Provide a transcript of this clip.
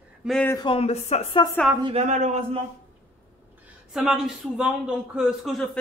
Mais bon, ça arrive, hein, malheureusement. Ça m'arrive souvent, donc ce que je fais,